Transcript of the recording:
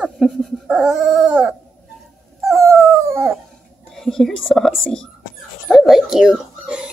You're saucy. I like you.